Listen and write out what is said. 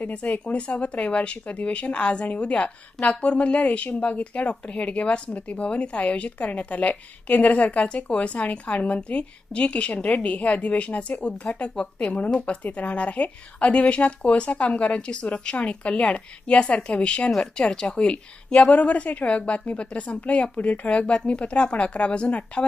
संघटनेचं 19वं त्रैवार्षिक अधिवेशन आज आणि उद्या नागपूरमधल्या रेशीमबाग इथल्या डॉ. हेडगेवार स्मृती भवन इथं आयोजित करण्यात आलंय. केंद्र सरकारचे कोळसा आणि खाण मंत्री जी. किशन रेड्डी हे अधिवेशनाचे उद्घाटक वक्ते म्हणून उपस्थित राहणार आहे. अधिवेशनात कोळसा कामगारांची सुरक्षा आणि कल्याण यासारख्या विषयांवर चर्चा होईल. याबरोबरच हे ठळक बातमीपत्र संपलं. यापुढील ठळक बातमीपत्र आपण 11 वाजून 58.